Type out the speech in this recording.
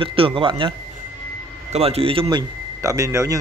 Nứt tường các bạn nhé. Các bạn chú ý giúp mình, tại vì nếu như.